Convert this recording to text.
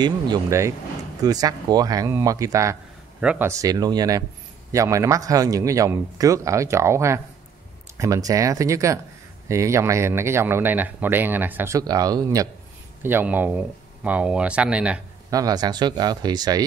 Kiếm dùng để cưa sắt của hãng Makita, rất là xịn luôn nha anh em. Dòng này nó mắc hơn những cái dòng trước ở chỗ ha. Thì mình sẽ thứ nhất á, thì cái dòng này là cái dòng này bên đây nè, màu đen này nè, sản xuất ở Nhật. Cái dòng màu màu xanh này nè, nó là sản xuất ở Thụy Sĩ.